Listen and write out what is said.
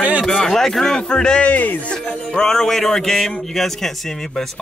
Leg room for days. We're on our way to our game. You guys can't see me, but it's